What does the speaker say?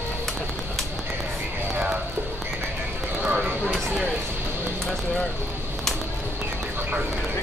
Pretty serious. Mess with her.